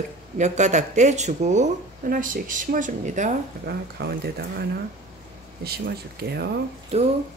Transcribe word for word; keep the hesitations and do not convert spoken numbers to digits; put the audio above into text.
몇 가닥 떼주고 하나씩 심어줍니다. 제가 가운데다가 하나 심어줄게요. 또.